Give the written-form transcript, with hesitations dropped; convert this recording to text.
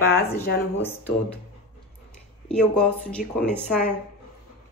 Base já no rosto todo. E eu gosto de começar.